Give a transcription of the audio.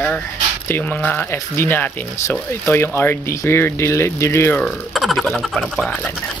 Ito yung mga FD natin. So, ito yung RD. Rear Derailleur. Hindi ko alam kung anong pangalan.